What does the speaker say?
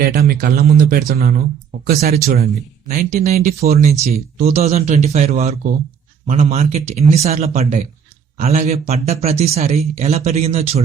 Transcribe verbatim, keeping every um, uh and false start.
Data మీ కళ్ళ ముందు పెడుతున్నాను, ఒక్కసారి చూడండి. Nineteen ninety four నుంచి two thousand twenty five వరకు మన మార్కెట్ ఎన్నిసార్లు పడ్డాయి, అలాగే పడ్డ ప్రతిసారి ఎలా పెరిగిందో చూడండి.